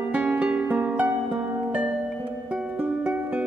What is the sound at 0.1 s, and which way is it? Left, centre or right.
Music, right.